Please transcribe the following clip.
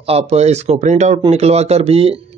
आप इसको print out निकलवा कर भी।